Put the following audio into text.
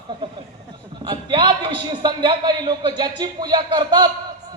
आणि त्या दिवशी संध्याकाळी लोक ज्याची पूजा करतात.